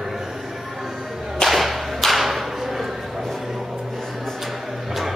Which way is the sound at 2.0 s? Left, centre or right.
Centre.